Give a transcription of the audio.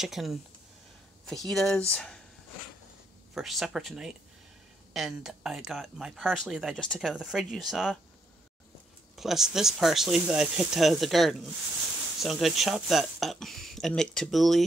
Chicken fajitas for supper tonight. And I got my parsley that I just took out of the fridge you saw, plus this parsley that I picked out of the garden. So I'm going to chop that up and make tabouli.